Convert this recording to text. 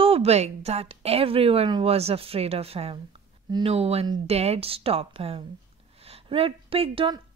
Big that everyone was afraid of him. No one dared stop him. Red picked on